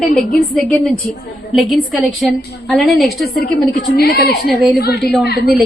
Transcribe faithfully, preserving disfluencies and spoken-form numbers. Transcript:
Leggings దగ్గర నుంచి leggings collection, అలానే నెక్స్ట్ వచ్చేసరికి మనకి చున్నీల కలెక్షన్ అవైలబిలిటీలో ఉంటుంది.